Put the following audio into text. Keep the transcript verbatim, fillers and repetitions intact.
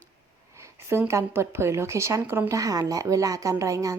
ซึ่งการเปิดเผยโลเคชั่นกรมทหารและเวลาการรายงาน